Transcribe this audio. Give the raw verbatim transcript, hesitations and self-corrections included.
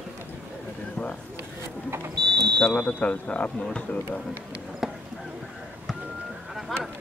अरे वाह, चल्न त चल्छ, आफ्नो होस्।